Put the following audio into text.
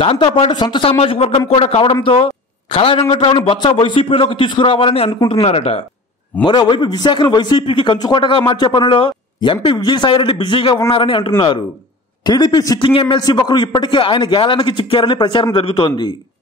దాంతోపాటు సొంత సామాజిక వర్గం కూడా కావడంతో కళా వెంకట్రావును బొత్స వైసీపీలోకి తీసుకురావాలని అనుకుంటున్నారట. మరోవైపు విశాఖను వైసీపీకి కంచుకోటగా మార్చే పనిలో ఎంపీ విజయసాయిరెడ్డి బిజీగా ఉన్నారని అంటున్నారు. TDP sitting MLC ఒకరు ఇప్పటికే ఆయన గేలానికి చిక్కారని ప్రచారం జరుగుతోంది.